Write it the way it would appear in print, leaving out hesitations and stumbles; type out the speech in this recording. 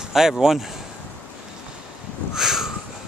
Hi everyone.